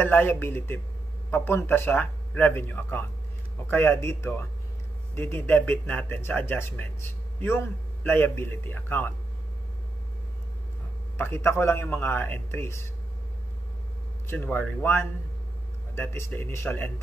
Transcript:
Liability papunta sa revenue account. O kaya dito, dinidebit natin sa adjustments yung liability account. Pakita ko lang yung mga entries. January 1, that is the initial entry.